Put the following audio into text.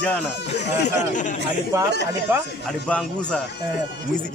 Jana. Alipangusa mwizi.